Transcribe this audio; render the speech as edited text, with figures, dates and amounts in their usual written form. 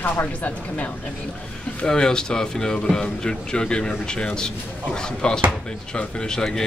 How hard was that to come out? I mean, it was tough, but Joe gave me every chance possible, I think, to try to finish that game.